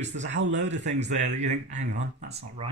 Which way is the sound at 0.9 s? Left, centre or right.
Centre.